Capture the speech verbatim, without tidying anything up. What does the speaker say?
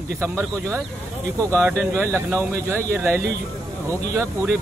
दिसंबर को जो है इको गार्डन जो है लखनऊ में जो है ये रैली होगी जो है पूरे।